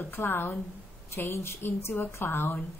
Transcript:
A clown change into a clown.